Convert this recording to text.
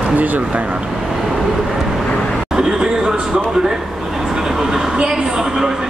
ये चलता है यार। Do you think it's going to snow today? Yes.